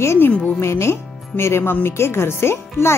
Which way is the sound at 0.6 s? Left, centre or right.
Left.